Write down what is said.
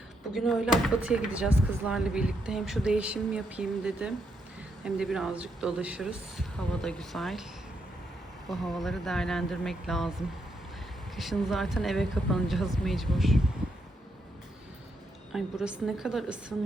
Bugün öğle Akbatı'ya gideceğiz kızlarla birlikte. Hem şu değişim yapayım dedim. Hem de birazcık dolaşırız. Hava da güzel. Bu havaları değerlendirmek lazım. Kışın zaten eve kapanacağız mecbur. Ay burası ne kadar ısınmış.